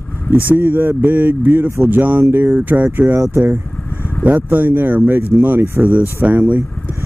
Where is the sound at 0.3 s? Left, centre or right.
Right.